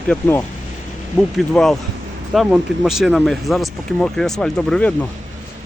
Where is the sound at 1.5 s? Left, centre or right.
Centre.